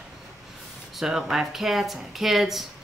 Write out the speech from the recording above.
So I have cats, I have kids.